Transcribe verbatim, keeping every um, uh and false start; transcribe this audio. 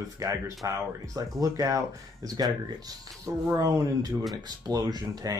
With Geiger's power. And he's like, look out, as Geiger gets thrown into an explosion tank.